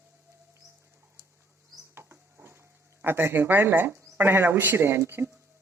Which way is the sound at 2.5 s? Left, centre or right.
Right.